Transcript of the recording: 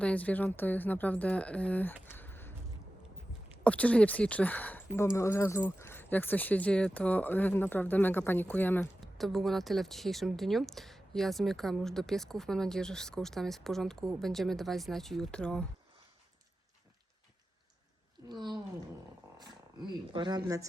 Zwierząt to jest naprawdę obciążenie psychiczne, bo my od razu, jak coś się dzieje, to naprawdę mega panikujemy. To było na tyle w dzisiejszym dniu. Ja zmykam już do piesków. Mam nadzieję, że wszystko już tam jest w porządku. Będziemy dawać znać jutro. No, Poranne.